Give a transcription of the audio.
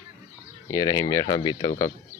ये रहीम यार खां बीतल का।